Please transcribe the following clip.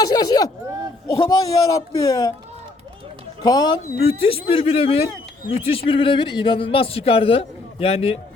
Karşı karşıya. Aman yarabbi. Kaan müthiş bir birebir. Müthiş bir birebir, inanılmaz çıkardı. Yani.